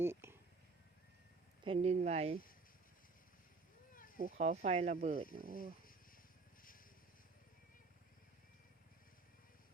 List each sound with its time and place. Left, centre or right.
0.0 s a sound: centre
1.6 s speech: right
3.9 s a sound: left
4.4 s speech: right
5.4 s speech: right
6.6 s vehicle: left